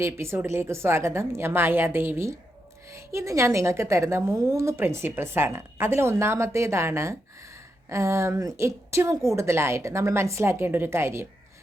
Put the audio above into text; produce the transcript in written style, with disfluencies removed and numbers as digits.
എപ്പിസോഡിലേക്ക് സ്വാഗതം. ഞാൻ മായാദേവി. ഇന്ന് ഞാൻ നിങ്ങൾക്ക് തരുന്ന 3 പ്രിൻസിപ്പിൾസാണ്. അതിലൊന്നാമത്തേതാണ് ഏറ്റവും കൂടുതലായിട്ട് നമ്മൾ മനസ്സിലാക്കേണ്ട ഒരു കാര്യം.